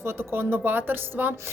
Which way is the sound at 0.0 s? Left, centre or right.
Right.